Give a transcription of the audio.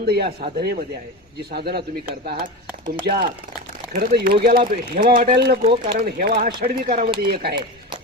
या साधनेमध्ये आहे. जी साधना तुम्ही करता आहात, तुमच्या खरं तर योग्याला हेवा वाटायला नको, कारण हेवा हा षडविकारामध्ये एक आहे.